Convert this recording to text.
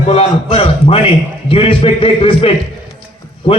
बोला ना. बरोबर. म्हणे, give respect, take respect. कोण?